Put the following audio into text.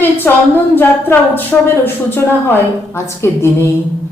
চন্দন যাত্রা উৎসবেরও সূচনা হয় আজকের দিনেই।